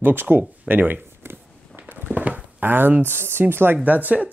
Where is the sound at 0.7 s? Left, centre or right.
Right.